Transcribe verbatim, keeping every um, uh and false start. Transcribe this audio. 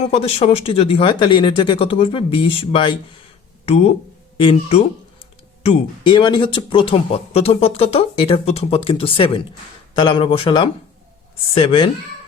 পদের সমষ্টি যদি হয় তাহলে এনের জায়গায় কত বসবে? বিশ by two into two. A মানে হচ্ছে প্রথম পদ। প্রথম পদ কত? এটার প্রথম পদ কিন্তু সেভেন। তাহলে আমরা বসালাম সেভেন।